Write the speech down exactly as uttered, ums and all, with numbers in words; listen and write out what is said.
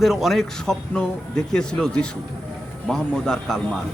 অনেক স্বপ্ন দেখিয়েছিল যিশু, মোহাম্মদ আর কালমার।